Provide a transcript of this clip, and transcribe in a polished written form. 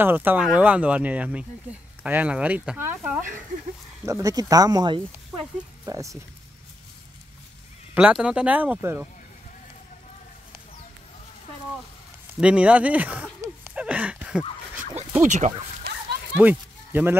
Lo estaban huevando, Barney y Yasmín. ¿El qué? Allá en la garita. Ah, cabal. ¿Dónde te quitamos ahí? Pues sí. Pues sí. Plata no tenemos, pero. Dignidad sí. Puchica. Uy, ya me la.